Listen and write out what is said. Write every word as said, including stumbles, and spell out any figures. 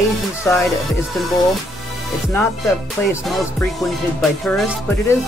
Asian side of Istanbul. It's not the place most frequented by tourists, but it is.